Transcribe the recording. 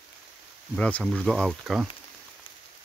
Wracam już do autka.